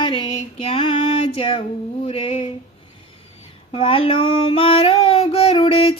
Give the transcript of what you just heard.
મારે ક્યાં જવું રે? વાલો મારો ગરુડે.